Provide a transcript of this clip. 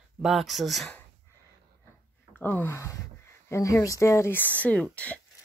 Boxes. Oh, and here's Daddy's suit.